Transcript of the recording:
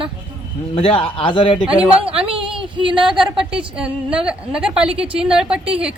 म्हणजे आजार या ठिकाणी आणि मग आम्ही ही नगरपालिकेची नळपट्टी हे.